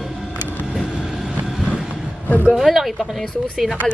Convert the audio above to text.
Tagal, nakita ko na yung susi.